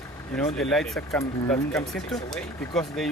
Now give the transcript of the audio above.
You know, the lights that comes into, because they